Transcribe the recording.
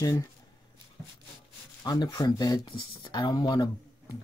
On the print bed. I don't want to